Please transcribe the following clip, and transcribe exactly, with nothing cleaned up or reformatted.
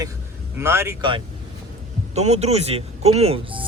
Нарікань. Тому, друзі, кому